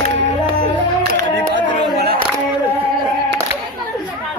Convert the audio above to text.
நீ பாத்துருவ போல.